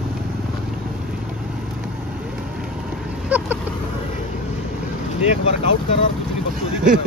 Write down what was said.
लेख वर्कआउट कर रहा और कुछ नहीं बकचोदी कर रहा।